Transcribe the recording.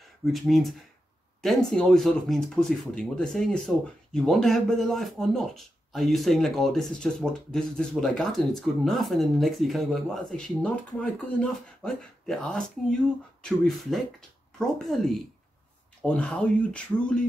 Which means dancing always sort of means pussyfooting. What they're saying is, so you want to have a better life or not? Are you saying like, oh, this is just what this is what I got and it's good enough, and then the next day you kind of go like, well, it's actually not quite good enough, right? They're asking you to reflect properly on how you truly